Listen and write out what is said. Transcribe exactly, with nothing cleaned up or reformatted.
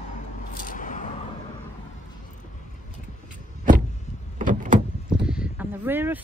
And the rear of